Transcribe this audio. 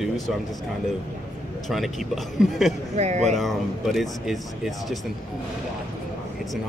So I'm just kind of trying to keep up. Right. But it's an